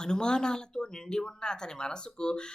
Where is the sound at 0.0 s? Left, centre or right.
Left.